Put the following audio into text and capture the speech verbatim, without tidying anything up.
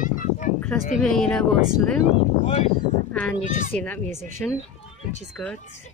Crosby Marina Waterloo, and you've just seen that musician, which is good.